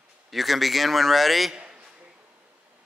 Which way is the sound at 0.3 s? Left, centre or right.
Centre.